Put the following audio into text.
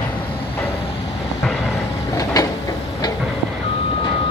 (no speech)